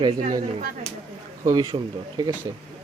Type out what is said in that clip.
প্রাইসে নিয়ে নেবেন, খুবই সুন্দর, ঠিক আছে।